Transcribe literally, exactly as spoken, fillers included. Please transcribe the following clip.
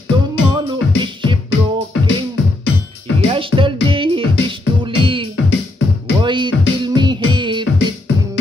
Tomolo ishiplokин, yashtaldehi ishtuli, voy tilmi.